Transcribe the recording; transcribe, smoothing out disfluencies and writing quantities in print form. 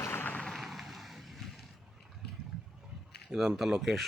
ఇదంతా లొకేషన్.